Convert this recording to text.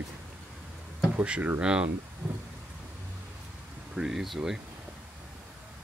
Push it around pretty easily.